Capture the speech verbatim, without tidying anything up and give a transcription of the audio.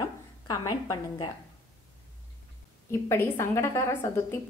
Comment பண்ணுங்க. இப்படி சங்கடகர சதுர்த்தி.